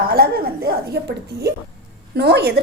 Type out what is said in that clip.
அளவை வந்து அதிகப்படுத்தி நோய் எதிர்ப்பு.